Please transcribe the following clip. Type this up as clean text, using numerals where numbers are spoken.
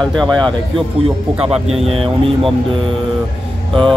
Travay avèk yo pou kapab genyen yon minimòm de.